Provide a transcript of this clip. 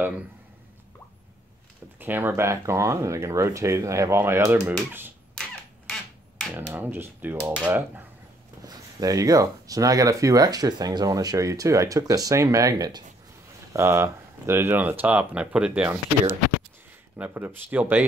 Put the camera back on, and I can rotate it. I have all my other moves. You know, just do all that. There you go. So now I got a few extra things I want to show you too. I took the same magnet that I did on the top, and I put it down here, and I put a steel base.